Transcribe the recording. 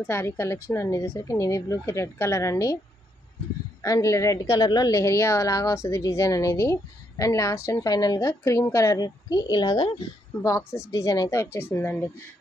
Sari collection. And ఇది వచ్చేసరికి navy బ్లూకి రెడ్ కలర్ అండి. అండ్ రెడ్ కలర్లో లెహరియా లాగా వస్తుంది డిజైన్ అనేది. And last and ఫైనల్గా క్రీమ్ కలర్కి ఇలాగా బాక్సెస్ డిజైన్ అయితే వచ్చేసిందండి.